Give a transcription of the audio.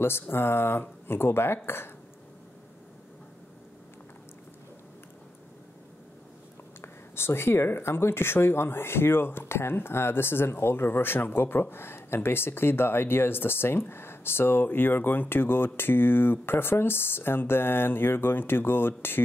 Let's go back. So here I'm going to show you on Hero 10. This is an older version of GoPro, and basically the idea is the same. So you're going to go to preference, and then you're going to go to